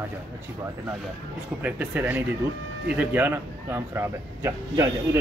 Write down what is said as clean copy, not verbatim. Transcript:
जा, अच्छी बात है, ना जा, इसको प्रैक्टिस से रहने दे दूर, इधर गया ना काम ख़राब है, जा जा जा उधर।